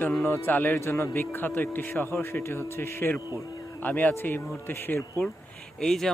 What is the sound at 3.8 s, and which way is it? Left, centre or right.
Speech, left.